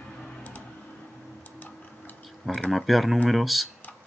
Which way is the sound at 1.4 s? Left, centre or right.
Left.